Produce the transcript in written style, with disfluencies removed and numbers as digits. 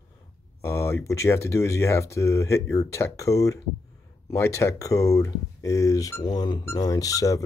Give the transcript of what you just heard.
What you have to do is you have to hit your tech code. My tech code is 197.